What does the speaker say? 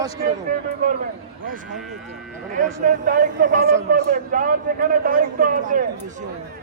বয়স কিরকম? ডিউটি করবেন, নিজ নিজ দায়িত্ব পালন করবেন, যার যেখানে দায়িত্ব আছে।